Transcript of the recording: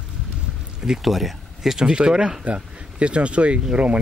Victoria. Este un Victoria? Soi, da. Este un soi român.